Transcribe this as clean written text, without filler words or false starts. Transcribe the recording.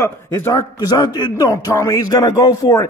Is that, no, Tommy, he's gonna go for it.